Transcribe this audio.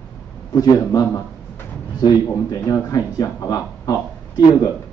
不觉得很慢吗？所以我们等一下要看一下，好不好？好，第二个。